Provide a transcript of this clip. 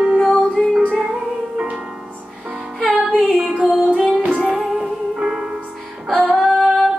Olden days, happy golden days of.